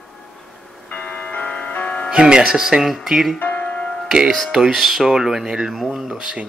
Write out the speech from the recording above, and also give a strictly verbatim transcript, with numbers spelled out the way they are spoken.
Y me hace sentir que estoy solo en el mundo, Señor.